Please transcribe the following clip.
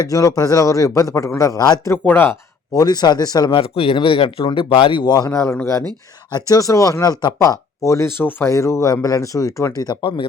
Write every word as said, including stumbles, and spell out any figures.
రాజ్యంలో ప్రజలెవరూ ఇబ్బంది పడకుండా రాత్రి కూడా పోలీసు ఆదేశాల మేరకు ఎనిమిది గంటల నుండి భారీ వాహనాలను కానీ, అత్యవసర వాహనాలు తప్ప, police, fire, ambulance ఇటువంటివి తప్ప మిగతా.